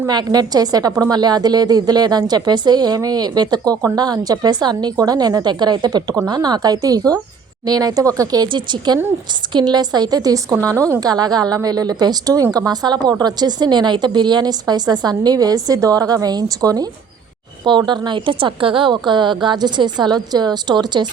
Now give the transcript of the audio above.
Magnet చేసేటప్పుడు మళ్ళీ అది లేదు ఇది లేదు అని చెప్పేసి ఏమీ వెతుక్కోకుండా అని చెప్పేసి అన్నీ కూడా నేను దగ్గర అయితే పెట్టుకున్నాను. నాకైతే ఇగో నేనైతే 1 KG chicken skinless అయితే తీసుకున్నాను. ఇంకా అలాగే అల్లం వెల్లుల్లి పేస్టు, ఇంకా మసాలా పౌడర్ వచ్చేసి నేనైతే బిర్యానీ స్పైసెస్ అన్నీ వేసి దోరగా వేయించుకొని పౌడర్ని అయితే చక్కగా ఒక గాజు సీసాలో స్టోర్ చేసి.